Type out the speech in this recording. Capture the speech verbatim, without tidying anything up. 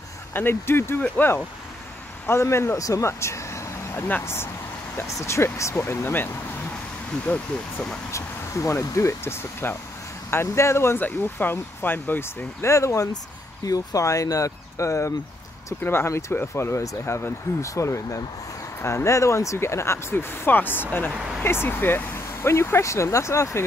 And they do do it well. Other men not so much. And that's, that's the trick, spotting the men who don't do it so much, who wanna do it just for clout. And they're the ones that you will find, find boasting. They're the ones who you'll find, uh, um, talking about how many Twitter followers they have and who's following them. And they're the ones who get an absolute fuss and a hissy fit when you question them. That's another thing.